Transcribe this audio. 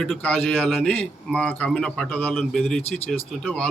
కాజేయాలని మా అమ్మిన పట్టదారులను బెదిరించి చేస్తుంటే వాళ్ళు.